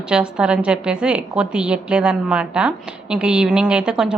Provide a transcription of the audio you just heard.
వచ్చేస్తారని చెప్పేసి ఎక్కువ తీయట్లేదు అనమాట. ఇంకా ఈవినింగ్ అయితే కొంచెం.